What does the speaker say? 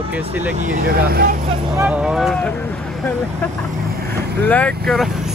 कैसी लगी ये जगह और लाइक करो।